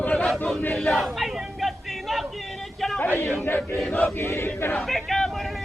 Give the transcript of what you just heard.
കത്തുന്നില്ല. കയ്യും കെട്ടി നോക്കിയിരിക്കണം. കയ്യും കെട്ടി നോക്കിയിരിക്കണം. പി.കെ. മുരളി.